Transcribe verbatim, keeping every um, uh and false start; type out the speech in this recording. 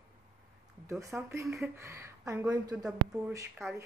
Do something. I'm going to the Burj Khalifa.